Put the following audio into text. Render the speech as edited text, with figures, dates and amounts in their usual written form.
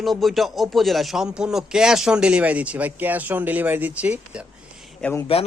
90টা উপজেলা সম্পূর্ণ cash on delivery দিচ্ছি ভাই, cash on delivery দিচ্ছি। এবং।